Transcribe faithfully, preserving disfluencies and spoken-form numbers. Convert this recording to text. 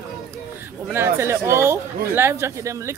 But I'm not tell you, oh, life jacket them lick.